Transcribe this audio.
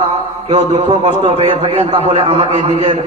কেউ দুঃখ কষ্ট পেয়ে থাকেন তাহলে আমাকে নিজের।